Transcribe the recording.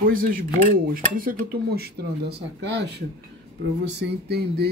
Coisas boas. Por isso é que eu estou mostrando essa caixa para você entender.